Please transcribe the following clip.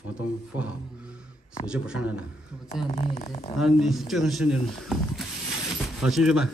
活动不好，水就不上来了。我这两天也在。那你这个东西你，好进去吧。